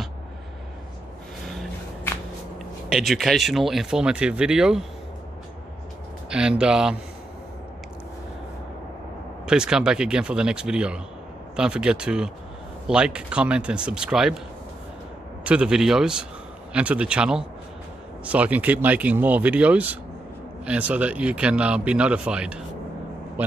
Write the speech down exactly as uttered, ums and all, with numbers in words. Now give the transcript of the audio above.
Educational, informative video, and uh, please come back again for the next video. Don't forget to like, comment and subscribe to the videos and to the channel so I can keep making more videos and so that you can uh, be notified.